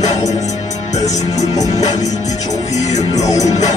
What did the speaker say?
Off. Mess with my money, get your head blown off.